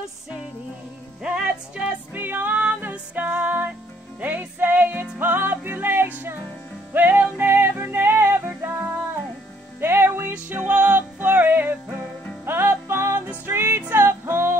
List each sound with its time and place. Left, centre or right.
2.1 s music: right